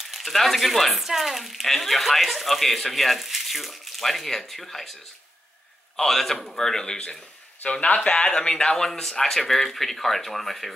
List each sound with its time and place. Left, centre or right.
0.0 s speech: centre
5.9 s speech: centre